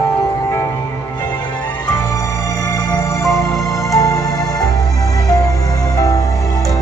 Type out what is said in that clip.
(no speech)